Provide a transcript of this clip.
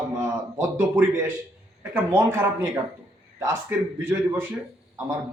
বদ্ধ পরিবেশ, একটা মন খারাপ নিয়ে কাটতো। তা আজকের বিজয় দিবসে আমার।